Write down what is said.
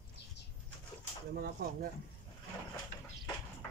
เดี๋ยวมารับของด้วย